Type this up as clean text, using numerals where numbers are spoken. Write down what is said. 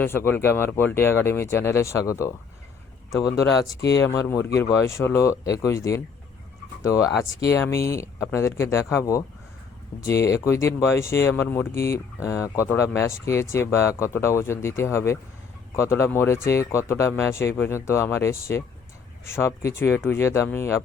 সকলকে আমার poultry academy চ্যানেলে স্বাগত। তো বন্ধুরা, আজকে আমার মুরগির বয়স হলো 21 দিন। তো আজকে আমি আপনাদেরকে দেখাবো যে 21 দিন বয়সে আমার মুরগি কতটা ম্যাশ খেয়েছে বা কতটা ওজন দিতে হবে, কতটা মরেছে, কতটা ম্যাশ এই পর্যন্ত আমার এসছে, সব কিছু A to Z আমি।